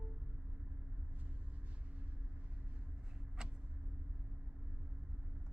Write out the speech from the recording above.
(no speech)